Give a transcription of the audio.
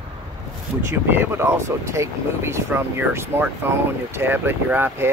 Which you'll be able to also take movies from your smartphone, your tablet, your iPad.